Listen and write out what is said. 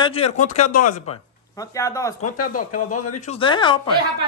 Dinheiro. Quanto que é a dose, pai? Quanto que é a dose? Quanto é a dose? Aquela dose ali tinha uns 10 reais, pai. Ei, rapaz,